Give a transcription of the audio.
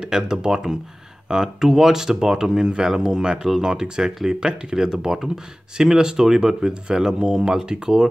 At the bottom, towards the bottom in Vellamo Metal, not exactly, practically at the bottom. Similar story, but with Vellamo Multicore.